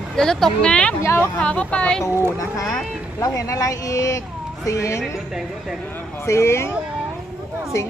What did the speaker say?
เดี๋ยวจะตกน้ำอย่าเอาขาเข้าไป ประตูนะคะ เราเห็นอะไรอีก สิง สิง สิง